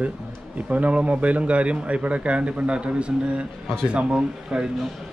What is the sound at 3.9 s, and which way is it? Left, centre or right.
Mantra, right.